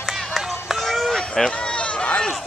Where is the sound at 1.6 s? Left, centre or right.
Left.